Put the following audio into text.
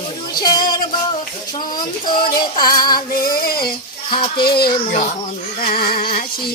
পুরুষের বসন্তরে কালে হাতে মোহন বাঁশি।